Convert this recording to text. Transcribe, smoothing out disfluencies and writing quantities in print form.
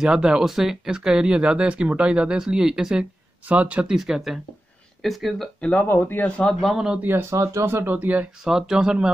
ज़्यादा है, उससे इसका एरिया ज़्यादा है, इसकी मोटाई ज़्यादा है, इसलिए इसे 736 कहते हैं। इसके अलावा होती है 752 होती है, 764 होती है। 764 में।